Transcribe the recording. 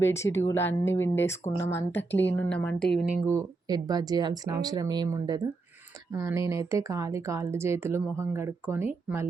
Bedsheet కూడా అన్నీ విండేసుకున్నాం. అంతా క్లీన్ ఉన్నామంటే evening head bath చేయాల్సిన అవసరం ఏముండదు. నేనైతే కాళ్ళు చేతులు మొహం కడుక్కొని మళ్ళీ.